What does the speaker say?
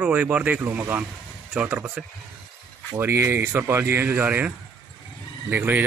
और एक बार देख लो मकान चारों तरफ से। और ये ईश्वरपाल जी हैं जो जा रहे हैं, देख लो ये।